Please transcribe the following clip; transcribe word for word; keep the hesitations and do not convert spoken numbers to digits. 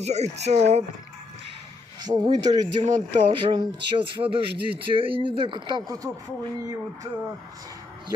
It's uh, for winter демонтажем. Сейчас, подождите. Я не знаю, как там кусок фурни. Вот.